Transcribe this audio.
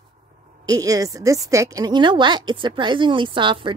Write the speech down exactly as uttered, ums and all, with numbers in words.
It is this thick, and you know what? It's surprisingly soft for